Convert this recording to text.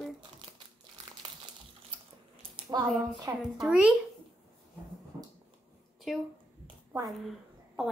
Wow, 3, 2, 1.